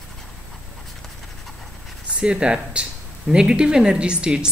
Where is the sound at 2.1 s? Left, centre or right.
Centre.